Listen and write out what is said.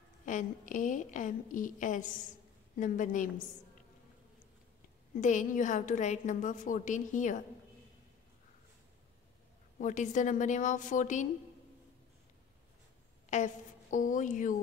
NAMES, number names. Then you have to write number 14 here. What is the number name of 14? FOURTEEN.